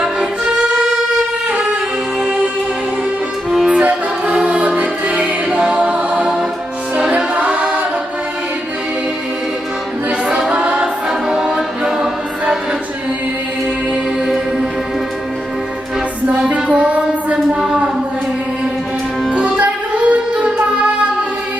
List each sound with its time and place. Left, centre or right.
0.8 s violin: centre
3.7 s music: right
7.3 s choir: right
10.5 s choir: right
11.3 s music: centre
14.3 s music: centre
16.5 s music: right
17.7 s a sound: centre
19.3 s music: right